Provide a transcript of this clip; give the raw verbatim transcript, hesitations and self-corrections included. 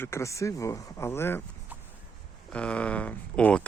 Красиво, але. Е... О,